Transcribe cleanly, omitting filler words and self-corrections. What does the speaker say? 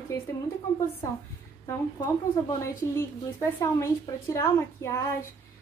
Porque eles têm muita composição. Então, compra um sabonete líquido, especialmente para tirar a maquiagem.